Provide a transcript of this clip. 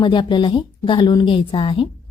मध्ये आपल्याला हे घालून घ्यायचं आहे.